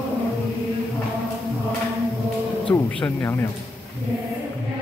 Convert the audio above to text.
注生娘娘。